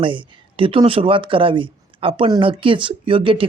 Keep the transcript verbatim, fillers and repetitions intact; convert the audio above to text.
नये. तिथून सुरुवात करावी. आपण नक्कीच योग्य ठिकाणी.